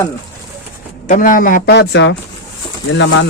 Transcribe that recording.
Ito na mga pads, oh. Yan laman.